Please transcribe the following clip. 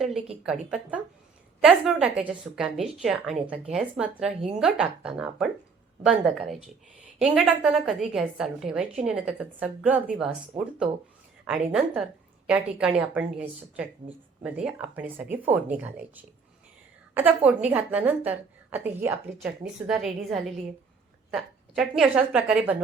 की कढीपत्ता, त्याचबरोबर टाकायच्या सुक्या मिरच्या आणि आता गॅस मात्र हिंग टाकताना आपण बंद करायची. हिंग टाकताना कधी गॅस चालू ठेवायची नाही, नाही तर त्यात सगळं अगदी वास उडतो. आणि नंतर या ठिकाणी आपण या चटणीमध्ये आपण सगळी फोडणी घालायची. आता फोडणी घातल्यानंतर आता ही आपली चटणीसुद्धा रेडी झालेली आहे. तर चटणी अशाच प्रकारे बनव.